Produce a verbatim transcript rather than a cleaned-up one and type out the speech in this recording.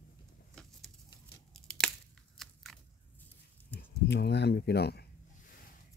หน่องามอยู่พี่น้อง